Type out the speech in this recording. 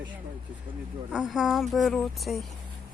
Ага, беру цей.